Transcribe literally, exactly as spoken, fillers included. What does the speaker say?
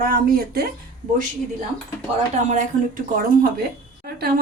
আমি এতে বসিয়ে দিলাম। কড়াটা আমার এখন একটু গরম হবে। কড়াটা আমার।